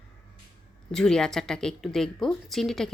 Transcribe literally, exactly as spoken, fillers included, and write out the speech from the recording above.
ঝুরি আচারটাকে একটু দেখব। চিনিটা।